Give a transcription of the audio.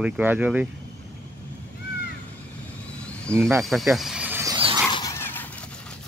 Gradually. And then back right there.